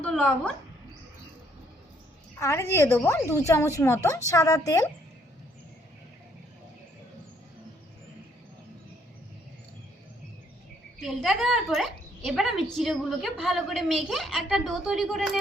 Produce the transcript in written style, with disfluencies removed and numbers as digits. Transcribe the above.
লবণ, আর দিয়ে দেবো 2 চামচ মতো সাদা তেল। তেলটা দেওয়ার পরে এবার আমি চিড়েগুলোকে ভালো করে মেখে একটা ডো তৈরি করে নেব।